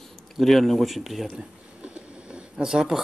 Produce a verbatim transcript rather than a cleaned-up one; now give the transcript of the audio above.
Реально очень приятный. А запах?